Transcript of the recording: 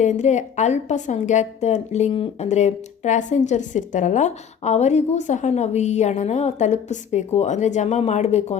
ಅಂದರೆ ಅಲ್ಪಸಂಖ್ಯಾತ ಲಿಂಗ್ ಅಂದರೆ ಪ್ಯಾಸೆಂಜರ್ಸ್ ಇರ್ತಾರಲ್ಲ, ಅವರಿಗೂ ಸಹ ನಾವು ಈ ಹಣನ ತಲುಪಿಸ್ಬೇಕು, ಅಂದರೆ ಜಮಾ ಮಾಡಬೇಕು.